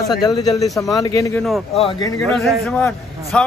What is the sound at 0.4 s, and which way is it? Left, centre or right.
Speech, centre.